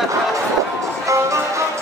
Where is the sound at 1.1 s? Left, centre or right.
Right.